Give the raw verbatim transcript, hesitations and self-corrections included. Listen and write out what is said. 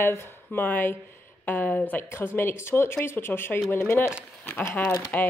I have my uh, like cosmetics toiletries, which I'll show you in a minute. I have a